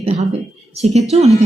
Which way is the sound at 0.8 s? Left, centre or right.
Right.